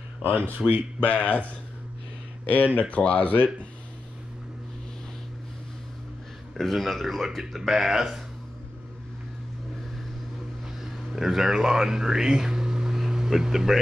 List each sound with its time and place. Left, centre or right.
0.6 s speech: left
2.4 s speech: left
6.5 s speech: centre
10.8 s speech: centre